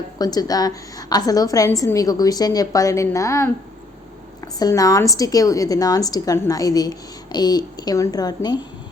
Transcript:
కొంచెం అసలు ఫ్రెండ్స్ మీకు ఒక విషయం చెప్పాలి, నిన్న అసలు నాన్ స్టికే, ఇది నాన్ స్టిక్ అంటున్నా, ఇది ఈ ఏమంటారు వాటిని,